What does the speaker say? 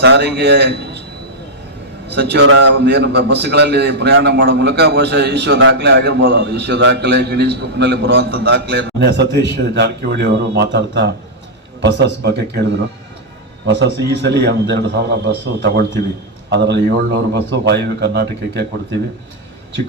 ಸಾರಿಗೆ ಸಚಿವರ ಒಂದು ಏನು ಬಸ್ಸುಗಳಲ್ಲಿ ಪ್ರಯಾಣ ಮಾಡೋ ಮೂಲಕ ಬಹುಶಃ ವಿಶ್ವ ದಾಖಲೆ ಆಗಿರ್ಬೋದು. ಅದು ವಿಶ್ವ ದಾಖಲೆ, ಗಿನ್ನಿಸ್ ಬುಕ್ನಲ್ಲಿ ಬರುವಂಥ ದಾಖಲೆ. ಮೊನ್ನೆ ಸತೀಶ್ ಜಾರಕಿಹೊಳಿ ಅವರು ಮಾತಾಡ್ತಾ ಬಸ್ಸಸ್ ಬಗ್ಗೆ ಕೇಳಿದ್ರು. ಬಸ್ಸಸ್ ಈ ಸಲ 1-2 ಸಾವಿರ ಬಸ್ಸು ತಗೊಳ್ತೀವಿ. ಅದರಲ್ಲಿ 700 ಬಸ್ಸು ವಾಯುವ್ಯ ಕರ್ನಾಟಕಕ್ಕೆ ಕೊಡ್ತೀವಿ. ಚಿಕ್ಕ.